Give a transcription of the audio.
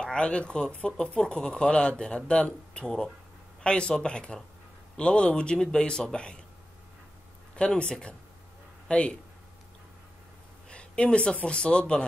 Caagad fur Coca Cola hadeer haddaan tuuro, maxaa ii soo baxi karo? Labada weji mid baa ii soo baxaya, kan mise kan? Haye, imise fursadood baan.